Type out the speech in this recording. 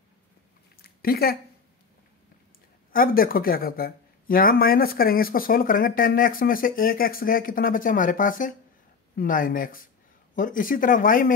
ठीक है। अब देखो क्या करता है, यहाँ माइनस करेंगे, इसको सोल्व करेंगे, 10x में से एक x गया, कितना बचा हमारे पास है 9x, और इसी तरह y में।